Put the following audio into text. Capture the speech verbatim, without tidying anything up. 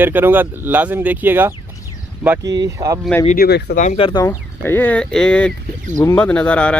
Share करूँगा, लाजिम देखिएगा। बाकी अब मैं वीडियो को इख्तिताम करता हूँ। ये एक गुंबद नज़र आ रहा है।